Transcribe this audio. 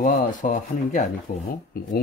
좋아서 하는 게 아니고.